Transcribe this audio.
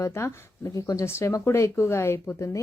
తర్వాత మనకి కొంచెం శ్రమ కూడా ఎక్కువగా అయిపోతుంది.